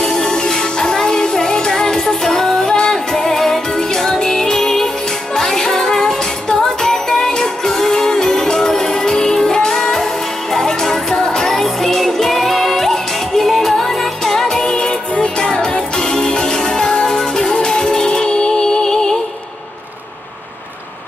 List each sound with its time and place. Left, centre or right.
0.0 s music: centre